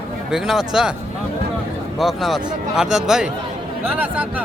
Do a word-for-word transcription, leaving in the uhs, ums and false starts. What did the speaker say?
বেগনা বাচ্চা, বকনা বাচ্চা। আট দাঁত ভাই?